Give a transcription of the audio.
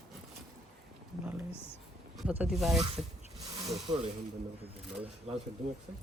ভালো হয়েছে। কত দিবা আরেক সেট। লাল শাক।